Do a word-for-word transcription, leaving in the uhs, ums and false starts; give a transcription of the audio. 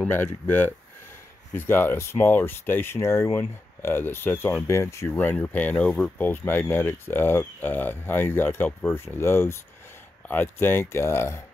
Magic bit. He's got a smaller stationary one uh, that sits on a bench. You run your pan over, it pulls magnetics up. Uh, I think he's got a couple versions of those. I think uh,